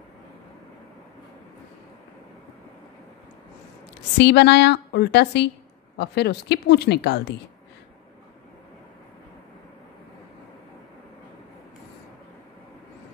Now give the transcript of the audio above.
सी बनाया, उल्टा सी, और फिर उसकी पूंछ निकाल दी।